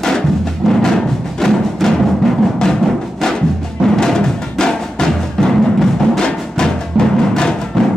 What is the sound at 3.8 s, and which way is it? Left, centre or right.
Drum, centre.